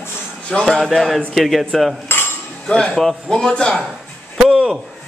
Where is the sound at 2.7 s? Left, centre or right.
Centre.